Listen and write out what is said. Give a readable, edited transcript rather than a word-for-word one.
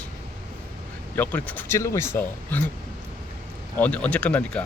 옆구리 쿡쿡 찌르고 있어. 언제 끝나니까.